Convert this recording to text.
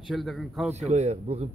Children, כל טוב. שכוח, ברוכים.